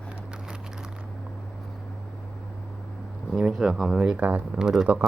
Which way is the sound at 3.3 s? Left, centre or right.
Centre.